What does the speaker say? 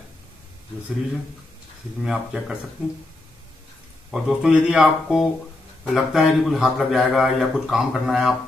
ये सीरीज है, सीरीज में आप चेक कर सकते हैं। और दोस्तों यदि आपको लगता है कि कुछ हाथ लग जाएगा या कुछ काम करना है, आप।